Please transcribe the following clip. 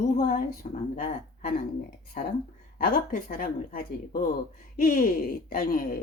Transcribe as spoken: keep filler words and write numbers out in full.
부활 소망과 하나님의 사랑, 아가페 사랑을 가지고 이 땅에.